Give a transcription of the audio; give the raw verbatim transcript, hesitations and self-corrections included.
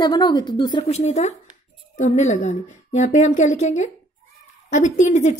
Seven हो गई तो दूसरा कुछ नहीं था तो हमने लगा ली। यहाँ पे हम क्या लिखेंगे, अभी तीन डिजिट।